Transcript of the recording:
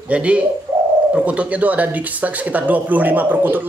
Jadi perkututnya itu ada di sekitar 25 perkutut.